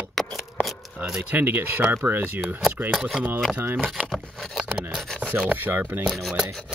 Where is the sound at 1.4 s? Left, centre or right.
Right.